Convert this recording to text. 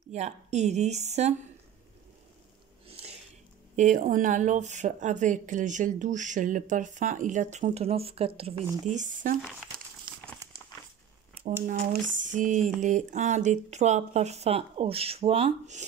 Il y a Iris. Et on a l'offre avec le gel douche, le parfum, il a 39,90. On a aussi les 1 des 3 parfums au choix.